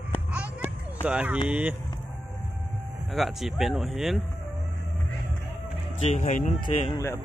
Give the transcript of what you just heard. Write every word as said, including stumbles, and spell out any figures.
Ta hi aga chi pen o hin chi lai nun theng le.